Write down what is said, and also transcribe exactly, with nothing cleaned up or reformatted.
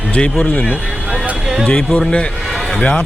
ജയ്പൂരിൽ നിന്നും ജയ്പൂരിന്റെ രാത്രി.